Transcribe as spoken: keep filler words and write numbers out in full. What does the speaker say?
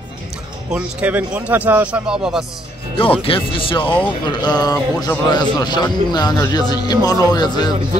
Und Kevin Grund hat da scheinbar auch mal was. Ja, Kev ist ja auch äh, Botschafter der Essener Schanken, er engagiert sich immer noch, jetzt.